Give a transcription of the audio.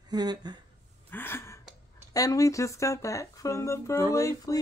And we just got back from the Broadway Flea.